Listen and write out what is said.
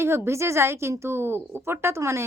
হোক ভিজে যায়, কিন্তু উপরটা তো মানে।